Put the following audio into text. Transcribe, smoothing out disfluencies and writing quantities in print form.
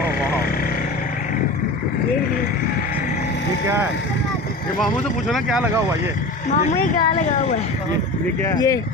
ये क्या है? ये मामू से पूछो ना क्या लगा हुआ है ये। मामू ये क्या लगा हुआ है? ये क्या है? ये।